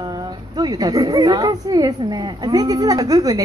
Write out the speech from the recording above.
どういうタイプですか？難しいですね。前日なんかグーグー寝